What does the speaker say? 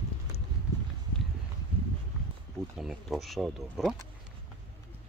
Put nam je prošao dobro.